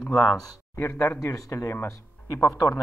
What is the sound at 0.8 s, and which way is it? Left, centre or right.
Speech, left.